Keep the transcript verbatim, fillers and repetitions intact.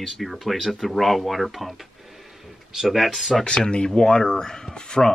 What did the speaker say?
Needs to be replaced. That's the raw water pump. So that sucks in the water from.